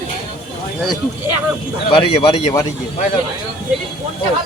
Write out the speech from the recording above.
বাড়ি গিয়ে, বাড়ি গিয়ে, বাড়ি গিয়ে।